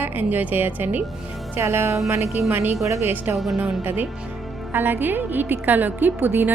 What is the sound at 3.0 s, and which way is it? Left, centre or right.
A woman's voice, right.